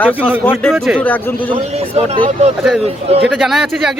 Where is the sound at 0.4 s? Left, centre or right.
Centre.